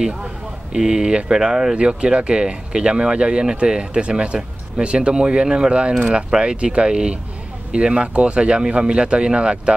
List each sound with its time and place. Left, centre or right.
0.7 s speech: centre